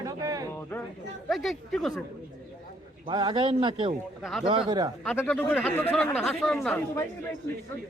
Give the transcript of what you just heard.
এই, কি করছেন? ভাই, আগায়েন না কেউ, দয়া করে। হাতটা ঢুকে, হাতটা সরান না, হাত সরান না।